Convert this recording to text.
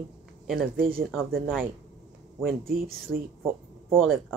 In a vision of the night, when deep sleep falleth.